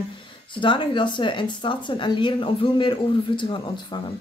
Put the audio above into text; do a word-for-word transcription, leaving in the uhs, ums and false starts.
Zodanig dat ze in staat zijn en leren om veel meer overvloed te gaan ontvangen.